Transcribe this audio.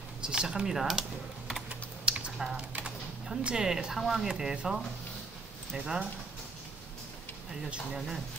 이제 시작합니다. 자, 현재 상황에 대해서 내가 알려주면은.